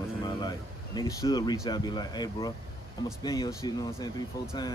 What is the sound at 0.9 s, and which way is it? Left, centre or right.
Speech, centre.